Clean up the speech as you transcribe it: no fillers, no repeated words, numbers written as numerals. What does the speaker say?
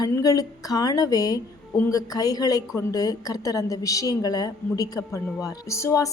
கண்களுக்கானவே உங்க கைகளை கொண்டு கர்த்தர் அந்த விஷயங்களை முடிக்க பண்ணுவார். விசுவாச.